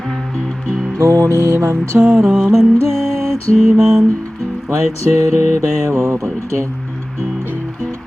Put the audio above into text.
몸이 맘처럼 안 되지만 왈츠를 배워볼게.